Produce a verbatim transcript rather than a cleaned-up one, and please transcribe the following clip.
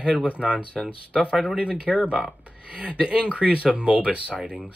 Head with nonsense, stuff I don't even care about. The increase of Mobus sightings.